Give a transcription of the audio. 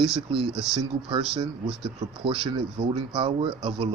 Basically, a single person with the proportionate voting power of a